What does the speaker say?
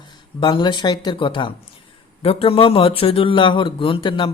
বাংলা সাহিত্যের কথা। ডক্টর মোহাম্মদ শহীদুল্লাহর গ্রন্থের নাম।